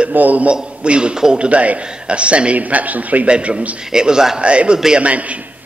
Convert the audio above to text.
More than what we would call today a semi, perhaps in three bedrooms. It would be a mansion.